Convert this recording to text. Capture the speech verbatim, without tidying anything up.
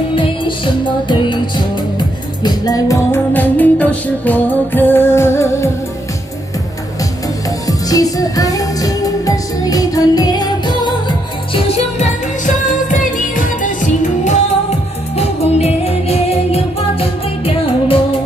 没什么对错，原来我们都是过客。其实爱情本是一团烈火，熊熊燃烧在你我的心窝，轰轰烈烈，烟花总会掉落。